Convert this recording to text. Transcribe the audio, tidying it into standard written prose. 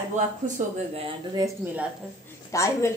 बुआ खुश हो गया, ड्रेस मिला था, टाई।